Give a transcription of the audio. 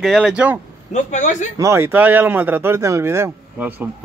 Que ya le echó. ¿No pagó ese? No, y todavía lo maltrató ahorita en el video.